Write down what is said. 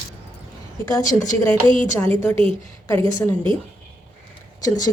ఇక చింత చిగురు అయితే ఈ జాలితోటి కడిగేసానండి. చింత.